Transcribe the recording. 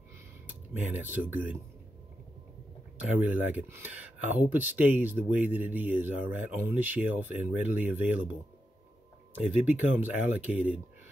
Man, that's so good. I really like it. I hope it stays the way that it is, all right, on the shelf and readily available. If it becomes allocated,